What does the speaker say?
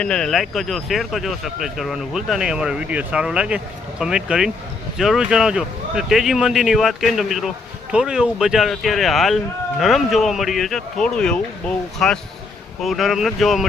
ચેનલને લાઈક કરજો, શેર કરજો, સબસ્ક્રાઈબ કરવાનું ભૂલતા નહીં. અમારો વિડીયો સારો લાગે તો કમેન્ટ કરીને જરૂર જણાવજો. અને તેજી મંદીની વાત કરીએ તો મિત્રો, થોડું એવું બજાર અત્યારે હાલ નરમ જોવા મળી રહ્યું છે. થોડું એવું, બહુ ખાસ બહુ નરમ નથી જોવા મળી.